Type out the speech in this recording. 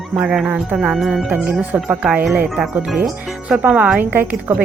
ಮಾಡೋಣ ಅಂತ ನಾನು ನನ್ನ ತಂಗಿನೂ ಸ್ವಲ್ಪ ಕಾಯೆಲ್ಲ ಎತ್ತಾಕಿದ್ವಿ. ಸ್ವಲ್ಪ ಮಾವಿನಕಾಯಿ ಕಿತ್ಕೋಬೇಕು.